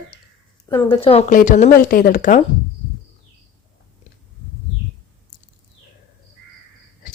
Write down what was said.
നമുക്ക് ചോക്ലേറ്റ് ഒന്ന് മെൽറ്റ് ചെയ്തെടുക്കാം.